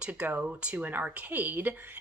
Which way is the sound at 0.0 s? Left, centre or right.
Right.